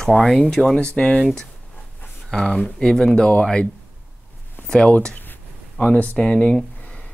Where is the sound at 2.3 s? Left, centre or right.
Centre.